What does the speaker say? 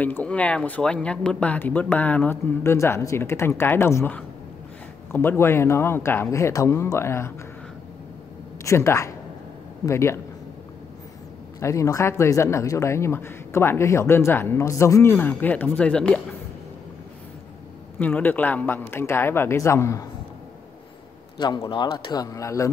Mình cũng nghe một số anh nhắc bus bar thì bus bar nó đơn giản nó chỉ là cái thanh cái đồng thôi. Còn busway này nó cả một cái hệ thống gọi là truyền tải về điện. Đấy thì nó khác dây dẫn ở cái chỗ đấy, nhưng mà các bạn cứ hiểu đơn giản nó giống như là cái hệ thống dây dẫn điện, nhưng nó được làm bằng thanh cái và cái dòng của nó là thường là lớn.